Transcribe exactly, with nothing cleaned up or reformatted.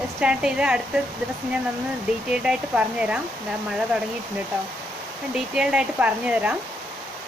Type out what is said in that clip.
Start ചെയ്ത് അടുത്ത ദിവസം ഞാൻ നന്ന് ഡീറ്റെയിൽഡായിട്ട് പറഞ്ഞുതരാം. മഴ തുടങ്ങിയിട്ടുണ്ട് കേട്ടോ. ഡീറ്റെയിൽഡായിട്ട് പറഞ്ഞു തരാം.